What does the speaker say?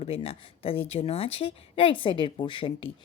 না, তাদের জন্য আছে রাইট সাইডের পোর্শনটি।